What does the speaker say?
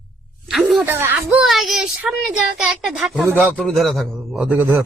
আমি ওটা আব্বু আগে সামনে যাওয়াকে একটা ধাক্কা। তুমি ধরে থাকো, ওদিকে ধরে।